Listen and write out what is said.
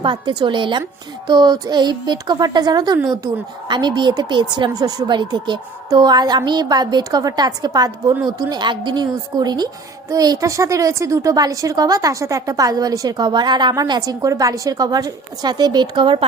পাততে চলে এলাম। তো এই বেড কভারটা জানো তো নতুন, আমি বিয়েতে পেয়েছিলাম শ্বশুরবাড়ি থেকে। তো আমি বেড কভারটা আজকে পাতবো, নতুন, একদিনই ইউজ করিনি। তো এইটার সাথে রয়েছে দুটো বালিশের কভার, তার সাথে একটা পাঁচ বালিশের কভার, আর আমার ম্যাচিং করে বালিশের কভার সাথে বেড কভার।